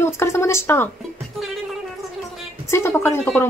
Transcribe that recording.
お疲れ様でした。着いたばかりのところ。